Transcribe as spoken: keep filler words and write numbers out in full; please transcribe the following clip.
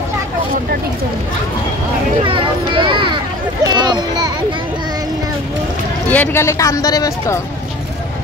ଇଏ ଏଠି ଖାଲି କାନ୍ଦରେ ବ୍ୟସ୍ତ।